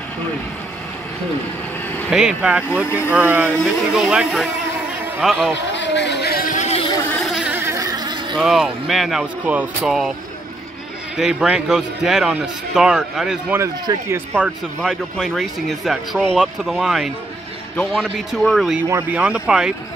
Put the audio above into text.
3, 2. Pay and Pack looking, or Miss Eagle Electric. Uh-oh. Oh man, that was close call. Dave Brandt goes dead on the start. That is one of the trickiest parts of hydroplane racing, is that troll up to the line. Don't want to be too early. You want to be on the pipe.